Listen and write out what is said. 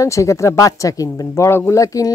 সেক্ষেত্রে বাচ্চা কিনবেন, বড়গুলা কিনলে।